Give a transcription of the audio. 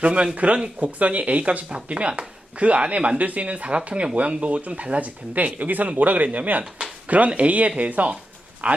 그러면 그런 곡선이 A 값이 바뀌면 그 안에 만들 수 있는 사각형의 모양도 좀 달라질 텐데, 여기서는 뭐라 그랬냐면 그런 A에 대해서.